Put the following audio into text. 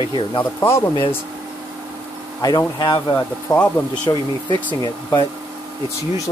Here. Now the problem is I don't have the problem to show you me fixing it, but it's usually